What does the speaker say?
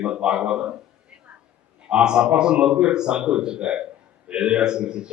ശ്രീമദ് ഭാഗവതം ആ സർപ്പസം നിർത്തി വെച്ച സ്ഥലത്ത് വെച്ചിട്ട് വേദവ്യാസന്റെ ശിഷ്യ.